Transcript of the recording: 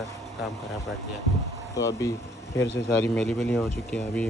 काम ख़राब कर दिया। तो अभी फिर से सारी मैली मैली हो चुकी है। अभी।